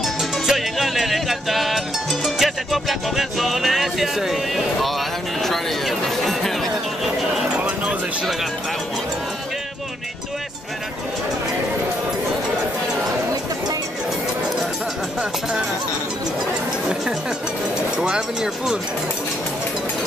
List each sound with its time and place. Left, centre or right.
0.2 s music: centre
7.5 s music: right
17.9 s speech: centre